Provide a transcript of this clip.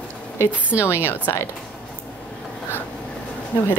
It's snowing outside. No kidding.